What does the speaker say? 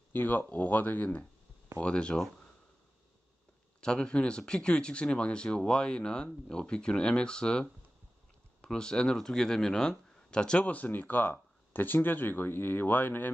이가 5가 되겠네. 5가 되죠. 좌표 평면에서 PQ의 직선의 방정식은 y는 요 PQ는 mx 플러스 n으로 두게 되면은, 자, 접었으니까 대칭되죠. 이거 이 y는.